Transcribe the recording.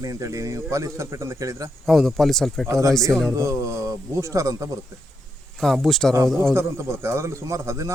ಅಂತೇಳಿ ನೀವು ಪಾಲಿಸಲ್ಫೇಟ್ ಅಂತ ಕೇಳಿದ್ರ? ಹೌದು, ಪಾಲಿಸಲ್ಫೇಟ್ ಅದು ICL. ಒಂದು ಬೂಸ್ಟರ್ ಅಂತ ಬರುತ್ತೆ. ಹಾಂ, ಬೂಸ್ಟರ್, ಹೌದು. ಬೂಸ್ಟರ್ ಅಂತ ಬರುತ್ತೆ. ಅದರಲ್ಲಿ ಸುಮಾರು 16.